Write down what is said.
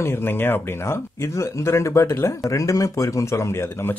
பண்ணியிருந்தீங்க அப்படின்னா இந்த ரெண்டு பேட்டரியில ரெண்டுமே போயிருக்கும்னு சொல்ல முடியாது. நம்ம